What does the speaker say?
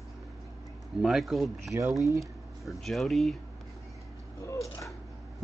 Michael Joey or Jody. Ugh.